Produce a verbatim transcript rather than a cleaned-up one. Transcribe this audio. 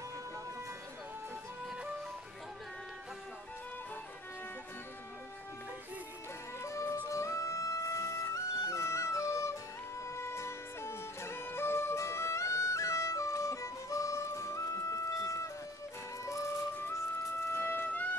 (no speech)